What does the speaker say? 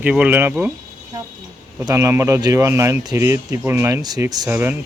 কি বললেন আপু? স্বপ্ন। তো তার নাম্বারটা 019399967।